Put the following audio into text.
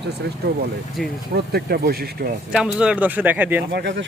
শ্রেষ্ঠ বলে। জি জি প্রত্যেকটা বৈশিষ্ট্য আছে। চামচা দর্শক দেখাই দিন। আমার কাছে।